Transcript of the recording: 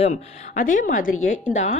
அதே மாதிரியே இந்த